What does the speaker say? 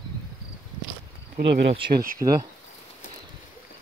Bu da biraz çelişkidə.